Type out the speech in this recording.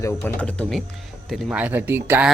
Open करतो मी. त्यांनी माझ्यासाठी काय.